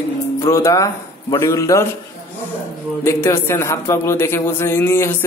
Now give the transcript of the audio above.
ব্রোদা body builder, দেখতে পাচ্ছেন হাত পা গুলো দেখে বলছেন ইনি হচ্ছে।